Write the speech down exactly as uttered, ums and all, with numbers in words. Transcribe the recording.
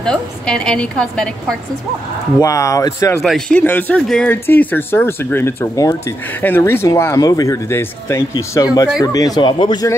Those and any cosmetic parts as well. Wow, it sounds like she knows her guarantees, her service agreements, her warranties. And the reason why I'm over here today is thank you so much You're very welcome. for being so. What was your name?